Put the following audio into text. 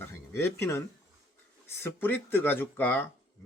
외피는 스프리트 가죽과